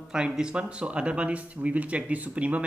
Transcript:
Find this one. So other one is we will check the supremum.